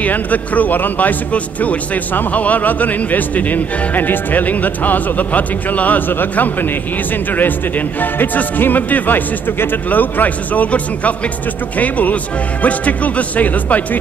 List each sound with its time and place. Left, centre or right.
0.0 s speech: left
8.0 s speech: left